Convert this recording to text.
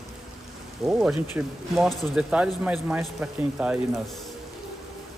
Ou a gente mostra os detalhes, mas mais para quem está aí nas.